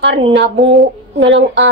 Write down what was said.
Karne, nabuo na lang.